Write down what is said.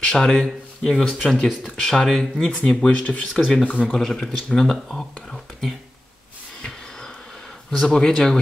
Szary, jego sprzęt jest szary, nic nie błyszczy, wszystko jest w jednakowym kolorze, praktycznie wygląda okropnie. W zapowiedziach.